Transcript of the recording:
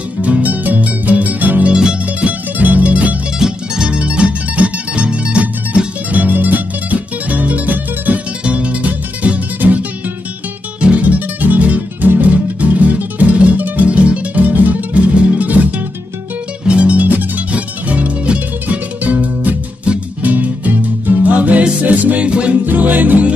A veces me encuentro en un